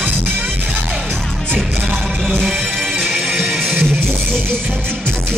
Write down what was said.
Chicago.